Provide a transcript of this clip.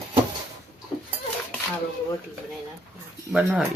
હાલો, રોટલી બનાવી નાખી. બનાવી.